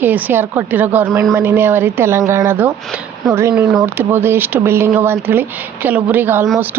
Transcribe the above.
KCR ಕೊಟ್ಟಿರೋ government ಮನಿನೇ ಅವರಿ ತೆಲಂಗಾಣದು. ನೋಡ್ರಿ, ನೀವು ನೋಡ್ತಿರ್ಬೋದು ಎಷ್ಟು ಬಿಲ್ಡಿಂಗ್ ಅವ ಅಂತ ಹೇಳಿ. ಕೆಲವೊಬ್ರಿಗೆ ಆಲ್ಮೋಸ್ಟ್.